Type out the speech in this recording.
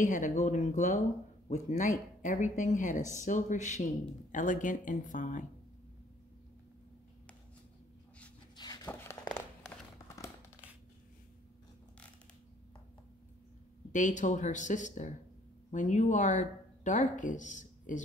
Had a golden glow. With night, everything had a silver sheen, elegant and fine. Day told her sister, "When you are darkest is